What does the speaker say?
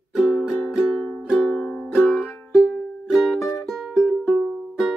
(no speech)